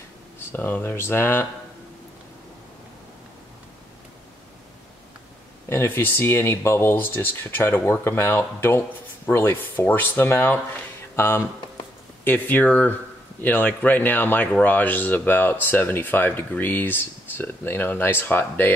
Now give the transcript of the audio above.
So there's that. And if you see any bubbles, just try to work them out. Don't really force them out. If you're, you know, like right now, my garage is about 75 degrees. It's a nice hot day.